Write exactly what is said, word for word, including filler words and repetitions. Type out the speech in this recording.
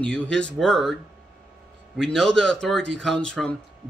you his word. We know the authority comes from